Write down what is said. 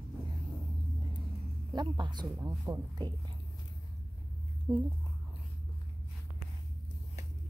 Lampaso lang konti. No.